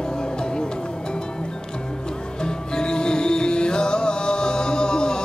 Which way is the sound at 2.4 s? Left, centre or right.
Left.